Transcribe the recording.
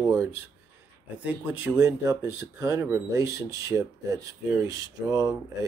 Swords, I think what you end up is a kind of relationship that's very strong.